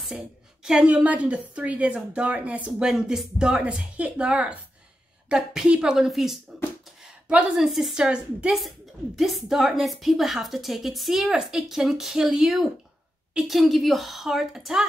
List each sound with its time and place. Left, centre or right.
0.7 s a woman's voice: centre
7.2 s speech: centre
7.6 s speech: centre
8.5 s a woman's voice: centre